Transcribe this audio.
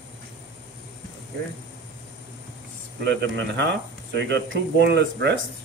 Okay, split them in half. So you got two boneless breasts.